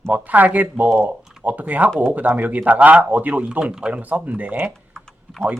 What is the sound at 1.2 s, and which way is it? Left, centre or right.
Typing, centre.